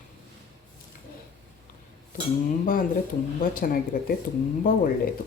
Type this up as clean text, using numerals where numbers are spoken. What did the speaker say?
ತುಂಬ ಅಂದರೆ ತುಂಬ ಚೆನ್ನಾಗಿರುತ್ತೆ, ತುಂಬ ಒಳ್ಳೆಯದು.